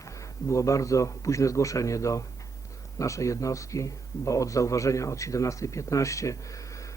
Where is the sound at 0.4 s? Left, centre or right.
Left.